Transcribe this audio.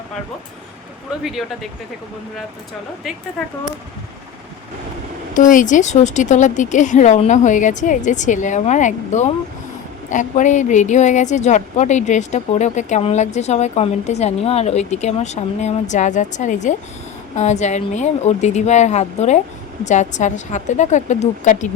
পারবো। তো পুরো ভিডিওটা দেখতে থেকো বন্ধুরা, তো চলো দেখতে থাকো। তো এই যে ষষ্ঠীতলার দিকে রওনা হয়ে গেছে। এই যে ছেলে আমার একদম একবারে রেডি হয়ে গেছে ঝটপট এই ড্রেসটা পরে। ওকে কেমন লাগছে সবাই কমেন্টে জানিও। আর ওইদিকে আমার সামনে আমার যা যাচ্ছে, আর এই যে জায়ের মেয়ে ওর দিদিভাইয়ের হাত ধরে যাচ্ছে, আর হাতে দেখো একটা ধূপকাঠি।